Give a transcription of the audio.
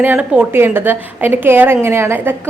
എങ്ങനെയാണ് പോട്ട് ചെയ്യേണ്ടത്, അതിന്റെ കെയർ എങ്ങനെയാണ്, ഇതൊക്കെ.